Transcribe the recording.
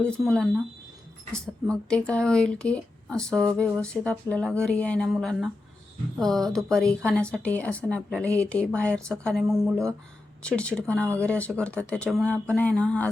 सगळीच मुलांना असतात. मग ते काय होईल की असं व्यवस्थित आपल्याला घरी आहे ना मुलांना दुपारी खाण्यासाठी असं नाही आपल्याला हे ते बाहेरचं खाणे, मग मुलं चिडचिडपणा वगैरे असे करतात. त्याच्यामुळे आपण आहे ना.